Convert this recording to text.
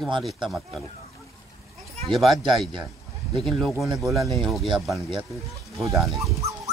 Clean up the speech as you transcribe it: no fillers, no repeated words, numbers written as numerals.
कि वहाँ रिश्ता मत करो, ये बात जायज़ है। लेकिन लोगों ने बोला नहीं हो गया, बन गया तो हो जाने दो।